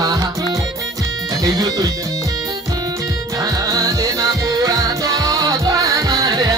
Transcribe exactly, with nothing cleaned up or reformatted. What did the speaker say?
Haha reke ithuĩ tũine. Ndĩna mũrata.